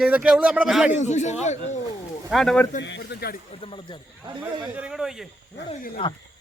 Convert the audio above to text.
ഇതൊക്കെ ഉള്ളു നമ്മുടെ പരിപാടി. ആണ്ട് ഒരുത്തൻ ചാടി, ഒരുത്തൻ വെള്ളം ചാടി. ഇങ്ങോട്ട് നോക്കിയേ.